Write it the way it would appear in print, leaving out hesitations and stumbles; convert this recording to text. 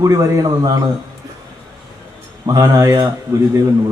കൂടി വരയണമെന്നാണ് മഹാനായ ഗുരുദേവൻ.